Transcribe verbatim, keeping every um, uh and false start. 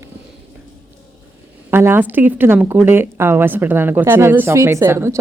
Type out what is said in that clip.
ആ last gift നമുക്കൂടെ അവകാശപ്പെട്ടതാണ്. കുറച്ച് കാരണം അത് സ്വീറ്റ്സ് ആയിരുന്നു.